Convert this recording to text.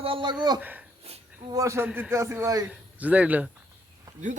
আল্লাহ গো, খুব অশান্তিতে আছি ভাই। জুতা দিল। জুতা।